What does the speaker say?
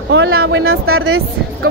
Hola, buenas tardes.